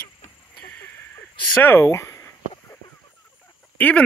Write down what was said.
So, even